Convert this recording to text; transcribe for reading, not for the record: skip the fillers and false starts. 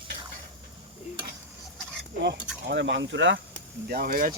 আমাদের মাংসটা দেওয়া হয়ে গেছে।